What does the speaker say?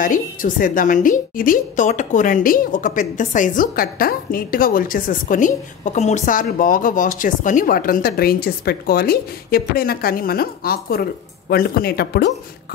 చూసేద్దామండి. ఇది తోటకూర అండి. ఒక పెద్ద సైజు కట్ట నీట్గా ఒలిచేసేసుకొని ఒక 3 సార్లు బాగా వాష్ చేసుకొని వాటర్ అంతా డ్రైన్ చేసి పెట్టుకోవాలి. ఎప్పుడైనా కానీ మనం ఆకుకూరలు వండుకునేటప్పుడు